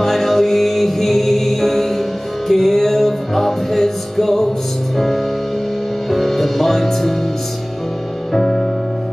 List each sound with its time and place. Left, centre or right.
0.0 s music: centre
8.3 s music: centre